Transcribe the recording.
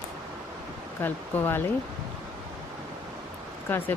కలుపుకోవాలి. కాసేపు.